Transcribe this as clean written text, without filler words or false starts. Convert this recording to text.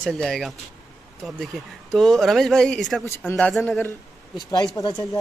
चल जाएगा। तो आप देखिए, तो रमेश भाई इसका कुछ अंदाज़न अगर कुछ प्राइस पता चल जाए।